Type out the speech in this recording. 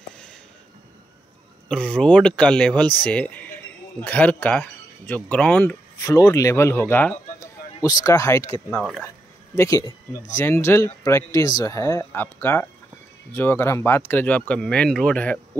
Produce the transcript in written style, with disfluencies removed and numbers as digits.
Road का level से घर का जो ground floor level होगा उसका हाइट कितना होगा। देखिए जनरल प्रैक्टिस जो है आपका, जो अगर हम बात करें जो आपका मेन रोड है।